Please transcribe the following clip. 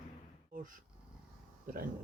But I know.